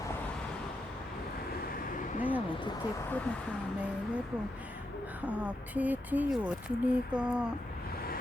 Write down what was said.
นี่เหมือนที่เจ๊พูดนะคะในแวดวง ที่อยู่ที่นี่ก็